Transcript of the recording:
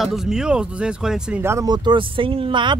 Dos 1000 aos 240 cilindradas, motor sem nada.